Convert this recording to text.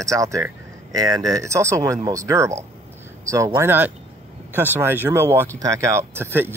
That's out there. And it's also one of the most durable. So why not customize your Milwaukee Packout to fit